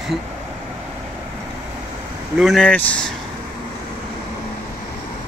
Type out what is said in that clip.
Lunes.